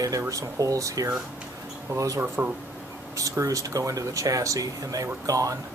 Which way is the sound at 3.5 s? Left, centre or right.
Right.